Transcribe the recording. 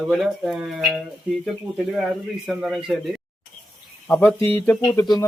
അതുപോലെ തീറ്റ പൂത്തല് വേറൊരു റീസൺ എന്താണെന്ന് വെച്ചാല്, അപ്പൊ തീറ്റ പൂത്തിട്ട്.